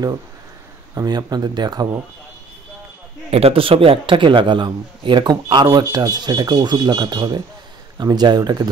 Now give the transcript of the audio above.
আমি আপনাদের দেখাবো। এটা তো সবে একটাকে লাগালাম, এরকম আরও একটা আছে, সেটাকে ওষুধ লাগাতে হবে। আমি যাই ওটাকে।